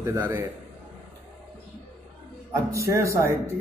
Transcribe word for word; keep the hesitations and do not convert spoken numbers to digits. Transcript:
जा रहे हैं। अच्छे साहित्यिक।